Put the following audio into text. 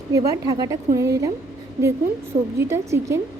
এবার ঢাকাটা খুলে নিলাম। দেখুন সবজিটা চিকেন।